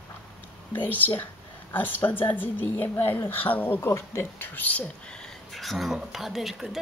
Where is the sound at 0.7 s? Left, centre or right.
Left.